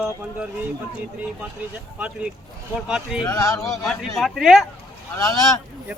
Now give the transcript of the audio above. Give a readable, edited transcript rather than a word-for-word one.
15, 20, 25, 30, 35, 35, 16, 35, 35, 35.